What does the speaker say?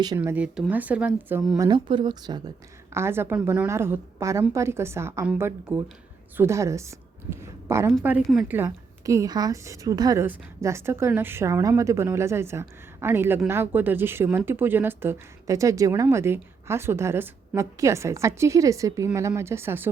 मध्ये तुम्हा सर्वांचं मनपूर्वक स्वागत. आज आपण बनवणार आहोत पारंपरिक असा आंबट गोड सुधारस. पारंपरिक म्हटला की हा सुधारस जास्त करणं श्रावणामध्ये बनवला जायचा आणि लग्नाअगोदर जे श्रीमंती पूजन असतं त्याच्या जेवणामध्ये हा सुधारस नक्की असायचा. आजची ही रेसिपी मला माझ्या सासू.